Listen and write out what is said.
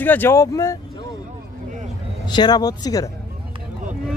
Javobmi? Sherobod sigiri.